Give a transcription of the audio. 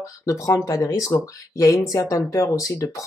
ne prendre pas de risques. Donc, il y a une certaine peur aussi de prendre